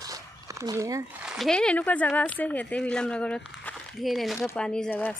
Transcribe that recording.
ধুনীয়া, ঢেৰ এনেকুৱা জেগা আছে ইয়াতে। উইলিয়াম নগৰত ঢেৰ এনেকুৱা পানীৰ জেগা আছে।